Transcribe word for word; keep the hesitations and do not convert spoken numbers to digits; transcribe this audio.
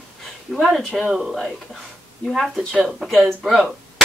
You gotta chill. Like, you have to chill because, bro.